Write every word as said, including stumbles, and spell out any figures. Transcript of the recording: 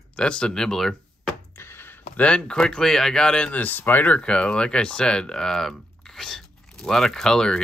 That's the Nibbler. Then quickly, I got in this Spyderco. Like I said, um, a lot of color here.